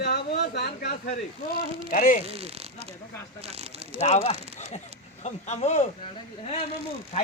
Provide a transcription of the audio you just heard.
আরে যাও মামু। হ্যাঁ মামু।